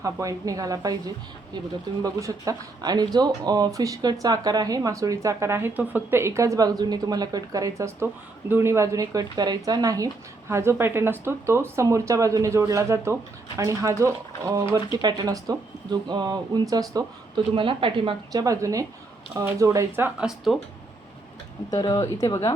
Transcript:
हा पॉईंट निघाला पाहिजे. हे बघा, तुम्ही बघू शकता. आणि जो फिश कटचा आकार आहे, मासोळीचा आकार आहे, तो फक्त एकाच बाजूने तुम्हाला कट करायचा असतो, दोन्ही बाजूने कट करायचा नाही. हा जो पॅटर्न असतो तो समोरच्या बाजूने जोडला जातो आणि हा जो वरती पॅटर्न असतो, जो उंच असतो, तो तुम्हाला पाठीमागच्या बाजूने जोडायचा असतो. तर इथे बघा.